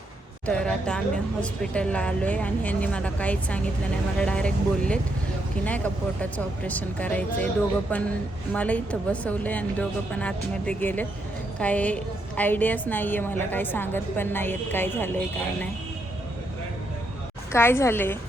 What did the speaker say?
तर आता आम्ही हॉस्पिटलला आलो आहे आणि ह्यांनी मला काहीच सांगितलं नाही. मला डायरेक्ट बोललेत की नाही का पोटाचं ऑपरेशन करायचं आहे. दोघं पण मला इथं बसवलं आहे आणि दोघं पण आतमध्ये गेलेत. काय आयडियाच नाही आहे मला, काही सांगत पण नाही आहेत काय झालं आहे काय नाही. काय झालं आहे?